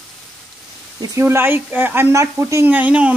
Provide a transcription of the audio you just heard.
If you like, I'm not putting, you know,